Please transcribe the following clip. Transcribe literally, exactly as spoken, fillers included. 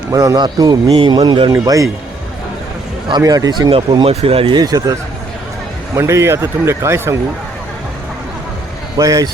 मला नातू, मी, मनगरणी बाई, आम्ही आठी सिंगापूर मग फिरायला येईल शेतस. मंडळी, आता तुमले काय सांगू बाई.